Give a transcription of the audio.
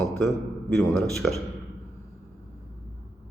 6 birim olarak çıkar.